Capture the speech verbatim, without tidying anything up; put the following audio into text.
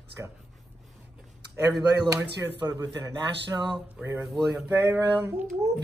Let's go. Hey everybody, Lawrence here at Photo Booth International. We're here with William Bayram.